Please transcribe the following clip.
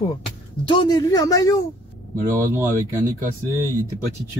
Donnez-lui un maillot. Malheureusement, avec un nez cassé, il n'était pas titulaire.